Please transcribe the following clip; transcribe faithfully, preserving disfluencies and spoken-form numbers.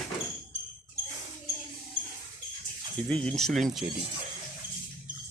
இது இன்சுலின் செடி.